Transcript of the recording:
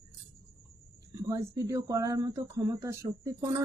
Voice video করার মতো ক্ষমতা শক্তি কোনো।